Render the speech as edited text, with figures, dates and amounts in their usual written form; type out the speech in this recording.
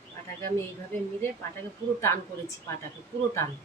পাটাকে আমি এইভাবে মিলে পাটাকে পুরো টান করেছি, পাটাকে পুরো টান।